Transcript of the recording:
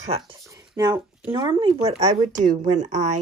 Cut. Now, normally what I would do when I